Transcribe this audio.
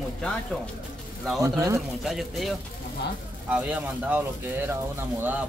Muchacho, la otra vez el muchacho, tío, había mandado lo que era una mudada.